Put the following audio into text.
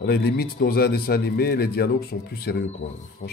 Allez, limite dans un dessin animé, les dialogues sont plus sérieux, quoi. Franchement.